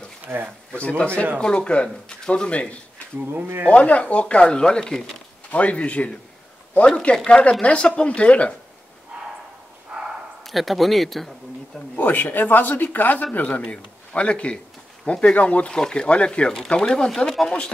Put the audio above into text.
É. Você está sempre colocando, todo mês. Chorume é... Olha, ô Carlos, olha aqui. Olha aí, Virgílio. Olha o que é carga nessa ponteira. É, tá bonito. Tá bonita mesmo. Poxa, é vaso de casa, meus amigos. Olha aqui. Vamos pegar um outro qualquer. Olha aqui, ó. Estamos levantando para mostrar.